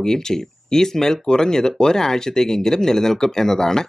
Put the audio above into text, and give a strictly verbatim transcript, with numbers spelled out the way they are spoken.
ചെയ്യും. ഈ സ്മെൽ കുറഞ്ഞത് ഒരാഴ്ചത്തേക്കെങ്കിലും നിലനിൽക്കും എന്നതാണ്.